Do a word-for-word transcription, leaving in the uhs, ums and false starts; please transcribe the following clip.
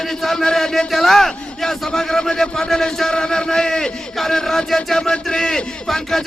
चालणाऱ्या नेत्याला या सभागृहामध्ये पाठवल्याशिवाय राहणार नाही, कारण राज्याच्या मंत्री पंकज.